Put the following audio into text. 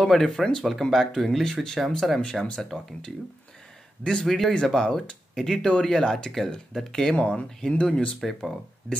Hello my dear friends, welcome back to English with Shyam sir. I'm Shyam sir talking to you. This video is about editorial article that came on Hindu newspaper.